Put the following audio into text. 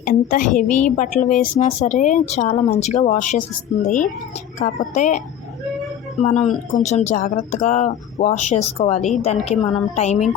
ఎంత హెవీ బట్టలు వేసినా సరే చాలా మంచిగా వాష్ చేసేస్తుంది. కాకపోతే మనం కొంచెం జాగ్రత్తగా వాష్ చేసుకోవాలి. దానికి మనం టైమింగ్.